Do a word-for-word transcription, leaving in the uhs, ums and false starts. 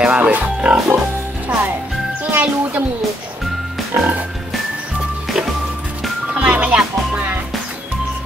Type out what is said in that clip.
มากเลย ใช่ยังไงรูจมูก ทำไมมันอยากออกมา